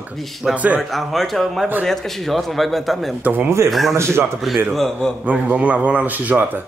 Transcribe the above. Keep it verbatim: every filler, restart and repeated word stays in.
Vixe, pode ser? Hornet, a Hornet é mais barulhenta que a X J, não vai aguentar mesmo. Então vamos ver, vamos lá na X J primeiro. Vamos, vamos. Vamos, vamos lá, vamos lá na X J.